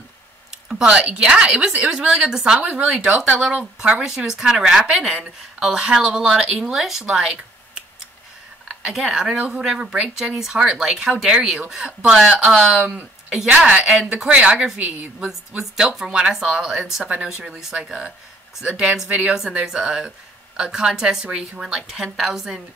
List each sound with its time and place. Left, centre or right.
0.5 s a woman's voice: centre
1.9 s a woman's voice: centre
8.6 s a woman's voice: centre
13.7 s a woman's voice: right
15.2 s a woman's voice: centre
17.0 s speech: right
17.6 s a woman's voice: centre